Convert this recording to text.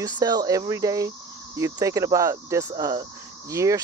You sell every day? You're thinking about just a year.